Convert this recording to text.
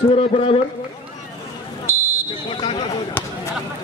16 बराबर।